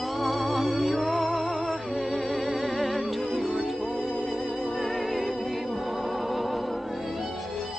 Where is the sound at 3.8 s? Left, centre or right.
Centre.